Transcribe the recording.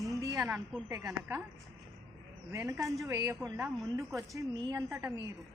ఉంది అని అనుకుంటే గనక వెనుకంజ వేయకుండా ముందుకొచ్చి మీ అంతటా మీరు.